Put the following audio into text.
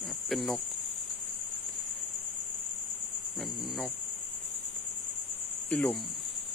เป็นนก เหมือนนก อีหลุม